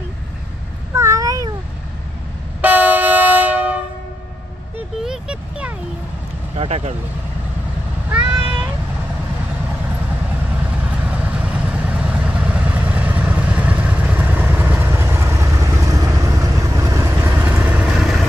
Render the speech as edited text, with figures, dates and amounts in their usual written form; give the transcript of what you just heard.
दीदी कितनी आई हो? टाटा कर लो। बाय।